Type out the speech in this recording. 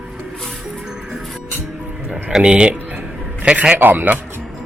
อันนี้ คล้ายๆอ่อมเนาะ